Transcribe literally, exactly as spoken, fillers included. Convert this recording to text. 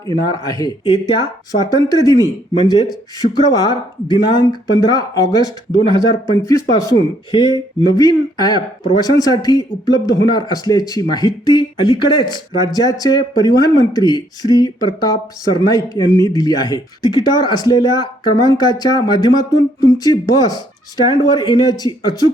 येणार आहे. येत्या स्वातंत्र्य दिनी म्हणजेच शुक्रवार दिनांक पंधरा ऑगस्ट दोन हजार पंचवीस पासून हे नवीन ॲप प्रवाशांसाठी उपलब्ध होणार असल्याची माहिती अलीकडेच राज्याचे परिवहन मंत्री श्री प्रताप सरनाईक यांनी दिली आहे. तिकिटावर असलेल्या क्रमांकाच्या माध्यमातून तुमची बस स्टँडवर येण्याची अचूक.